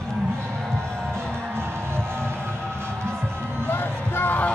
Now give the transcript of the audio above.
Let's go!